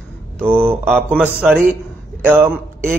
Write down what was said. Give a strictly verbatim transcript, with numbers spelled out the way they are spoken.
तो आपको मैं सारी एक।